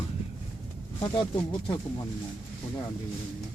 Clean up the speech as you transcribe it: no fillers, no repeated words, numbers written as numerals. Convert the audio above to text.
하다 또 못하구만 뭐. 보내 안 되고 그러면.